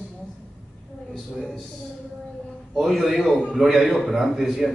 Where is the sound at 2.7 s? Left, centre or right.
Centre.